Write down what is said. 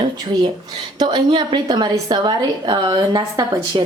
જોઈએ. તો અહીંયા આપણે તમારે સવારે નાસ્તા પછી.